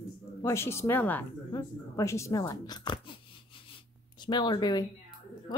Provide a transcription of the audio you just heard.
What she smell like? Hmm? What she smell like? Smell her, Dewey.